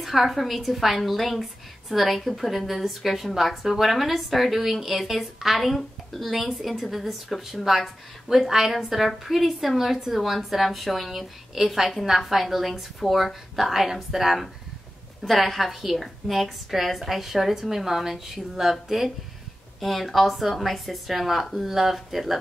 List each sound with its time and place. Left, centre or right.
0.0 s a woman's voice: centre
19.8 s a woman's voice: centre